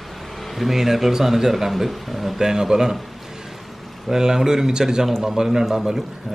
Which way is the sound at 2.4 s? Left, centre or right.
Centre.